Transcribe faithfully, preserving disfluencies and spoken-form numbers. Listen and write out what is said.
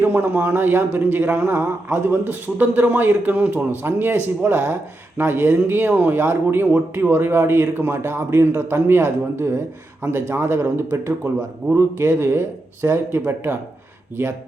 திருமணமானால் ஏன் பிரிஞ்சுக்கிறாங்கன்னா, அது வந்து சுதந்திரமாக இருக்கணும்னு சொல்லணும். சன்னியாசி போல் நான் எங்கேயும் யார் கூடயும் ஒற்றி உரையாடி இருக்க மாட்டேன் அப்படின்ற தன்மையை அது வந்து அந்த ஜாதகர் வந்து பெற்றுக்கொள்வார். குரு கேது சேர்க்கை பெற்றார். எத்.